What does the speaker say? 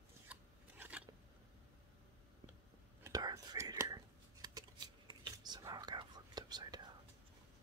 Darth Vader somehow got flipped upside down.